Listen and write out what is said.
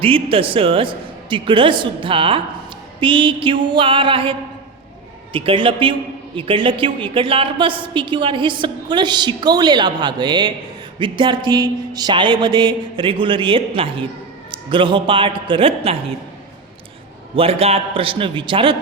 अगदी तसंच तिकडंसुद्धा PQR आहेत. तिकडलं पी, इकडलं क्यू, इकडलं आर, बस PQR. हे सगळं शिकवलेला भाग आहे. विद्यार्थी शाळेमध्ये रेग्युलर येत नाहीत, गृहपाठ करत नाहीत, वर्गात प्रश्न विचारत.